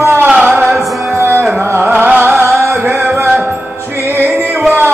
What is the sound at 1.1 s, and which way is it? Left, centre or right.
Music, right.